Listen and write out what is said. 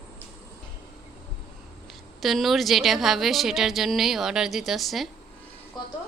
তো নূর যেটা খাবে সেটার জন্যই অর্ডার দিতেছে। কত?